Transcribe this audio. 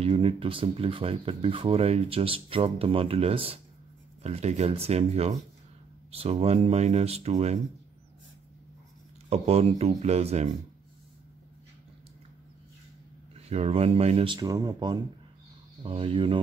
You need to simplify, but before I just drop the modulus, I'll take LCM here. So 1 minus 2m upon 2 plus m. Here 1 minus 2m upon